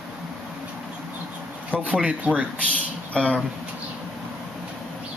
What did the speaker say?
Hopefully it works.